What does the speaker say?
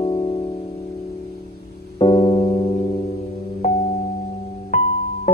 (no speech)